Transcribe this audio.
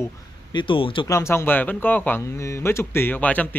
Đi tù chục năm xong về vẫn có khoảng mấy chục tỷ hoặc vài trăm tỷ.